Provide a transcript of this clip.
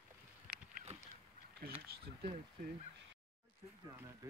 'Cause you're just a dead fish. Down that bitch.